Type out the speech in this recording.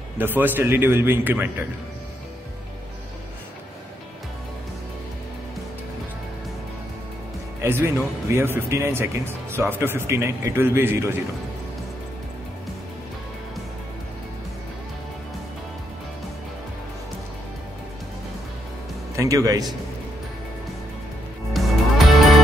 The first LED will be incremented. As we know, we have 59 seconds, so after 59 it will be 00. Thank you guys.